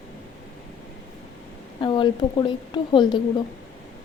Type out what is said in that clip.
আর অল্প করে একটু হলদে গুঁড়ো।